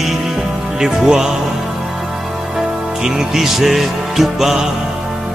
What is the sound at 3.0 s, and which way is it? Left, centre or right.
Music, centre.